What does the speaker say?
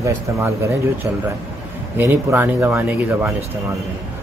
का इस्तेमाल करें जो चल रहा है, यानी पुराने ज़माने की ज़बान इस्तेमाल करें।